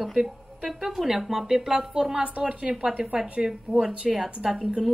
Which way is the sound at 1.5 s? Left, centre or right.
Centre.